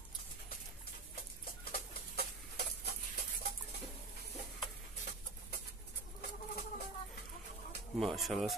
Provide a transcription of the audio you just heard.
ماشاءاللہ۔